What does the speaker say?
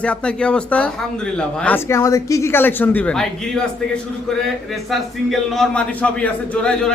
আপনার কি অবস্থা? আলহামদুলিল্লাহ ভাই। আজকে আমাদের কি কি কালেকশন দিবেন? ভাই, গিরিবাজ থেকে শুরু করে রেসার, সিঙ্গেল নর মাদি সবই আছে, জোড়ায় জোড়ায়।